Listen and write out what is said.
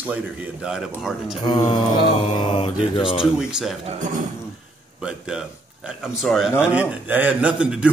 Later, he had died of a heart attack. Oh, dear God. Just 2 weeks after. But I'm sorry, I had nothing to do.